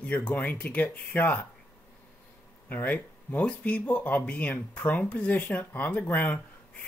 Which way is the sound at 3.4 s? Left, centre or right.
Centre.